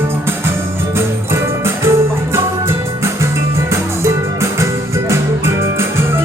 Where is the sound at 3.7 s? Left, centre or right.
Right.